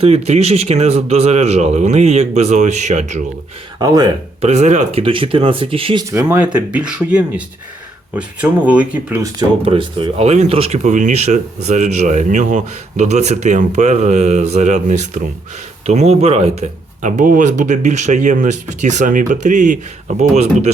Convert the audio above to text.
Трішечки не дозаряджали, вони її якби заощаджували. Але при зарядці до 14,6 ви маєте більшу ємність. Ось в цьому великий плюс цього пристрою. Але він трошки повільніше заряджає. В нього до 20 ампер зарядний струм. Тому обирайте. Або у вас буде більша ємність в тій самій батареї, або у вас буде